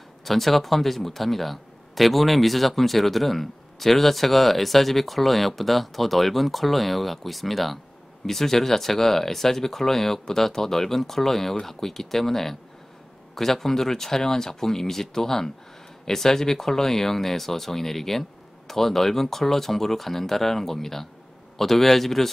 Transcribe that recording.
전체가 포함되지 못합니다. 대부분의 미술작품 재료들은 재료 자체가 sRGB 컬러 영역보다 더 넓은 컬러 영역을 갖고 있습니다. 미술 재료 자체가 sRGB 컬러 영역보다 더 넓은 컬러 영역을 갖고 있기 때문에 그 작품들을 촬영한 작품 이미지 또한 sRGB 컬러 영역 내에서 정의 내리기엔 더 넓은 컬러 정보를 갖는다라는 겁니다. 어도비 RGB를.